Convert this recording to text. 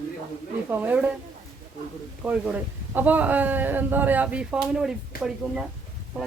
B farm എവിടെ? കോഴിക്കോട്. അപ്പോൾ എന്താ പറയുക, ബി ഫാമിന് പഠിക്കുന്ന.